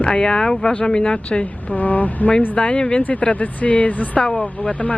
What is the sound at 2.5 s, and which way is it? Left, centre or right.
Speech, left.